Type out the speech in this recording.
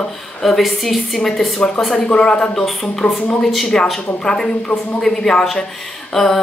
Vestirsi, mettersi qualcosa di colorato addosso, un profumo che ci piace, compratevi un profumo che vi piace.